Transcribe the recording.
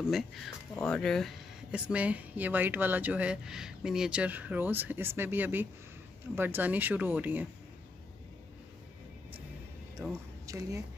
में। और इसमें ये वाइट वाला जो है मिनिएचर रोज़, इसमें भी अभी बड्स आनी शुरू हो रही हैं। तो चलिए।